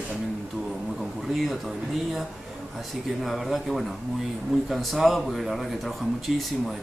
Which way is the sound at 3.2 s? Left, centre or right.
Centre.